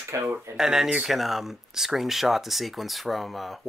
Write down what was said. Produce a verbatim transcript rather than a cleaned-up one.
Coat and And then you boots. can um, screenshot the sequence from uh,